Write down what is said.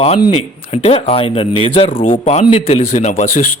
అంటే ఆయన నిజ రూపాన్ని తెలిసిన వశిష్ఠ.